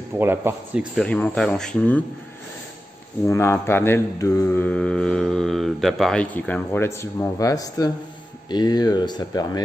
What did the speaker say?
Pour la partie expérimentale en chimie, où on a un panel d'appareils qui est quand même relativement vaste et ça permet.